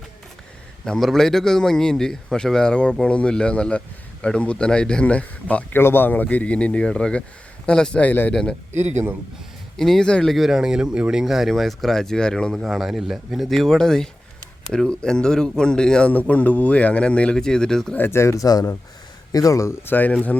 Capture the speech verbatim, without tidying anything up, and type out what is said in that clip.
Number പ്ലേറ്റൊക്കെ ഇത് മങ്ങിയുണ്ട്, പക്ഷേ വേറെ കുഴപ്പങ്ങളൊന്നുമില്ല. നല്ല കടും പുത്തനായിട്ട് തന്നെ ബാക്കിയുള്ള ഭാഗങ്ങളൊക്കെ ഇരിക്കുന്നു. ഇൻഡിക്കേറ്ററൊക്കെ നല്ല സ്റ്റൈലായിട്ട് തന്നെ ഇരിക്കുന്നുണ്ട്. ഇനി ഈ സൈഡിലേക്ക് വരികയാണെങ്കിലും ഇവിടെയും കാര്യമായ സ്ക്രാച്ച് കാര്യങ്ങളൊന്നും കാണാനില്ല. പിന്നെ ഇത് ഇവിടെ ദേ ഒരു എന്തോ ഒരു കൊണ്ട് ഞാൻ ഒന്ന് കൊണ്ടുപോവുകയോ അങ്ങനെ എന്തെങ്കിലുമൊക്കെ ചെയ്തിട്ട് സ്ക്രാച്ചായ ഒരു സാധനമാണ് ഇതുള്ളത്. സൈലൻസറിന്റെ.